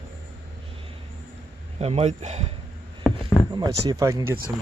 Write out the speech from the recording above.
I might see if I can get some